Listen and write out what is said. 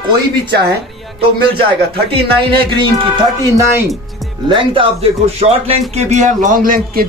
कोई भी चाहे तो मिल जाएगा। 39 है ग्रीन की, 39 लेंथ आप देखो, शॉर्ट लेंथ के भी है, लॉन्ग लेंथ के।